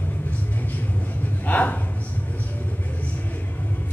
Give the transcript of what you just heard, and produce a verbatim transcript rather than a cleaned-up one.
Ha?